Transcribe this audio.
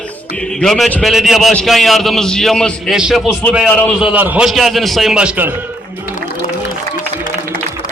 Gömeç Belediye Başkan Yardımcımız Eşref Uslu Bey aramızdalar. Hoş geldiniz Sayın Başkanım.